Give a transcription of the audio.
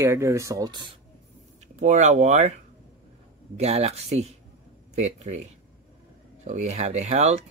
Here are the results for our Galaxy Fit3. So we have the health.